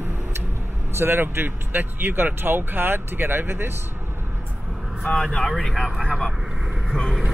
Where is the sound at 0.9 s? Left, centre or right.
Right.